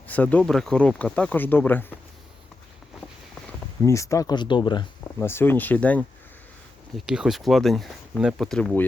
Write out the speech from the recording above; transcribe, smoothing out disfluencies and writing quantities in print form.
Все добре, коробка також добре. Міст також добре. На сьогоднішній день якихось вкладень не потребує.